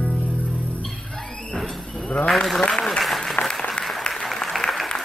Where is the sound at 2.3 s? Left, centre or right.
Centre.